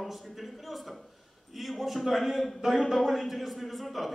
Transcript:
Калужский перекресток. И, в общем-то, они дают довольно интересные результаты.